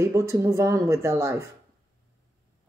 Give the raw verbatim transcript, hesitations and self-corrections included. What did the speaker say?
Able to move on with their life.